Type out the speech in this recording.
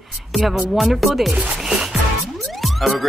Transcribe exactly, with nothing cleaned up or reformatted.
You have a wonderful day. Have a great